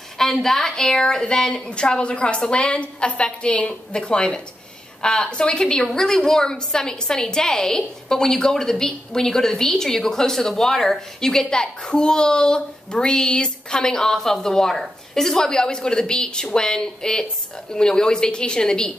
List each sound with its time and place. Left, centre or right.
0.2 s a woman's voice: centre